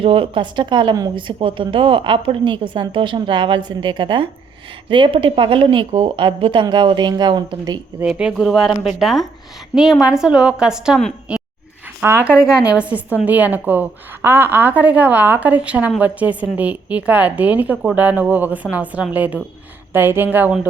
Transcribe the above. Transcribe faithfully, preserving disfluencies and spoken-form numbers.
రో కష్టకాలం ముగిసిపోతుందో అప్పుడు నీకు సంతోషం రావాల్సిందే కదా. రేపటి పగలు నీకు అద్భుతంగా ఉదయంగా ఉంటుంది. రేపే గురువారం బిడ్డ. నీ మనసులో కష్టం ఆఖరిగా నివసిస్తుంది అనుకో. ఆ ఆఖరిగా ఆఖరి క్షణం వచ్చేసింది. ఇక దేనికి కూడా నువ్వు వగసనవసరం లేదు. ధైర్యంగా ఉండు.